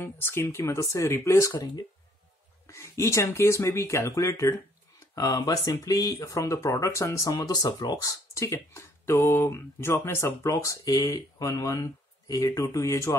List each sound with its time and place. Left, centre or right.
0.0 s speech: left
2.6 s speech: left
5.1 s speech: left
8.5 s speech: left